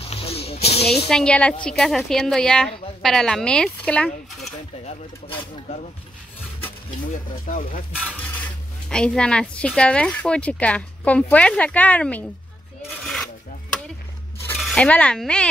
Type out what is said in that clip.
Y ahí están ya las chicas haciendo ya para la mezcla. Ahí están las chicas, ¿ves? Puchica. Con fuerza, Carmen. Ahí va la mezcla.